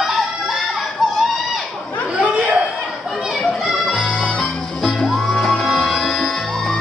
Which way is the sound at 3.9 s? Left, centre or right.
Centre.